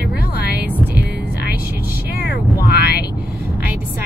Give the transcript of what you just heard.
I realized is I should share why I decided.